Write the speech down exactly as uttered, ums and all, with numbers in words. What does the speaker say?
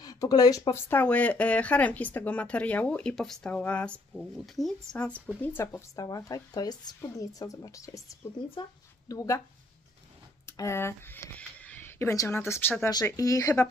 W ogóle już powstały haremki z tego materiału i powstała spódnica. Spódnica powstała, tak? To jest spódnica, zobaczcie, jest spódnica długa. I będzie ona do sprzedaży i chyba